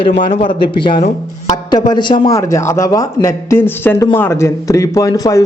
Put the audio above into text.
വരുമാനം വർദ്ധിപ്പിക്കാനും അറ്റപലിശ മാർജിൻ അഥവാ net interest margin 3.5.